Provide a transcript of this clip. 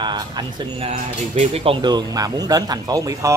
Anh xin review cái con đường mà muốn đến thành phố Mỹ Tho.